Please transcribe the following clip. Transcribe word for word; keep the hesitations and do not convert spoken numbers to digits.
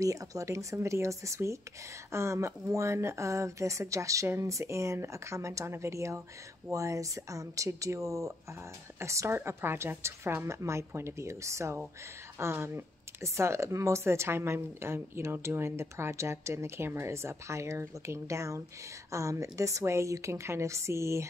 Be uploading some videos this week. Um, one of the suggestions in a comment on a video was um, to do uh, a start a project from my point of view. So, um, so most of the time I'm, I'm you know, doing the project and the camera is up higher looking down. Um, this way you can kind of see